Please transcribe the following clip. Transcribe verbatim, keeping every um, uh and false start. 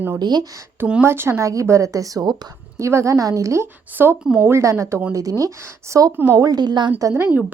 ನೋಡಿ, ತುಂಬ ಚೆನ್ನಾಗಿ ಬರುತ್ತೆ ಸೋಪ್. ಇವಾಗ ನಾನಿಲ್ಲಿ ಸೋಪ್ ಮೌಲ್ಡನ್ನು ತೊಗೊಂಡಿದ್ದೀನಿ. ಸೋಪ್ ಮೌಲ್ಡ್ ಇಲ್ಲ ಅಂತಂದರೆ ನೀವು.